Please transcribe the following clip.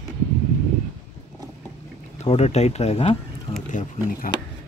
थोड़ा टाइट रहेगा, थोड़ा केयरफुल निकाल।